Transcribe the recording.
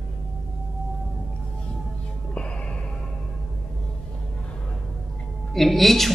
In each